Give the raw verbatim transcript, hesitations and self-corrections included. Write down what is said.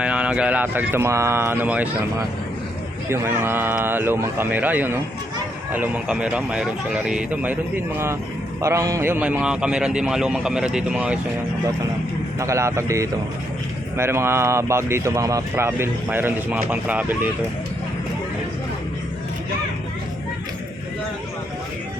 May mga naglalatag ito mga ano mga guys, mga yun, may mga lumang kamera yun, no. Ah, lumang kamera, mayroon sila rito. Mayroon din mga parang yun, may mga kamera din, mga lumang kamera dito mga guys, yun, basta na nakalatag dito. Mayroon mga bag dito, mga, mga travel, mayroon din mga pang travel dito.